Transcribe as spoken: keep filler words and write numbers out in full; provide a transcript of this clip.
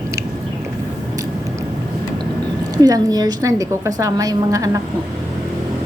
Ilang years na hindi ko kasama yung mga anak ko.